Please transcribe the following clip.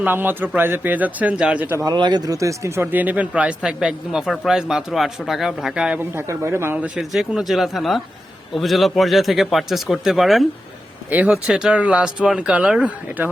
নামমাত্র প্রাইসে পেয়ে যাচ্ছেন। যার যেটা ভালো লাগে দ্রুত স্ক্রিনশট দিয়ে নেবেন। প্রাইস থাকবে একদম অফার প্রাইস, মাত্র 800 টাকা। ঢাকা এবং ঢাকার বাইরে বাংলাদেশের যে কোনো জেলা, থানা, উপজেলা পর্যায় থেকে পারচেস করতে পারেন। এই হচ্ছে এটার last one colour, এটা।